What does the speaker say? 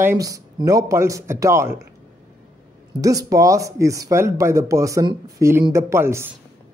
Sometimes no pulse at all. This pause is felt by the person feeling the pulse.